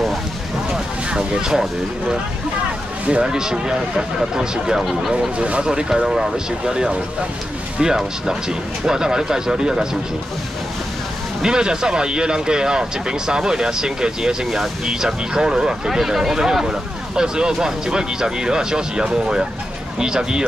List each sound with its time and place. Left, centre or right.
1.1 s speech: centre
5.4 s speech: right
5.7 s speech: centre
11.4 s speech: centre